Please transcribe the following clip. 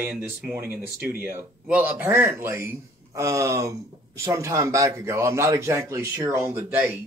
In this morning in the studio. Well, apparently, some time back ago, I'm not exactly sure on the date.